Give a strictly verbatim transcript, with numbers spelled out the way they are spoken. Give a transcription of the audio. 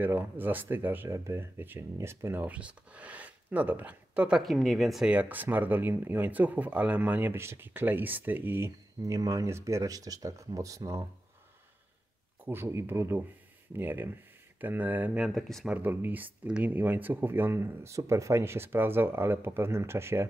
Zastyga, żeby, wiecie, nie spłynęło wszystko. No dobra, to taki mniej więcej jak smar do lin i łańcuchów, ale ma nie być taki kleisty i nie ma nie zbierać też tak mocno kurzu i brudu. Nie wiem. Ten, miałem taki smar do lin i łańcuchów i on super fajnie się sprawdzał, ale po pewnym czasie.